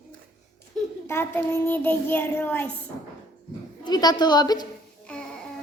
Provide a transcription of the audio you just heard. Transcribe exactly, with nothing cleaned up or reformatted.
Тато мені дає гроші. Твій тато робить?